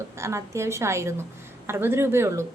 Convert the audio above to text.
കാരണം അത്യാവശ്യമായിരുന്നു. 60 രൂപയേ ഉള്ളൂ.